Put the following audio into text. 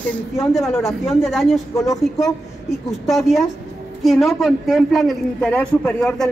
Detención de valoración de daño psicológico y custodias que no contemplan el interés superior del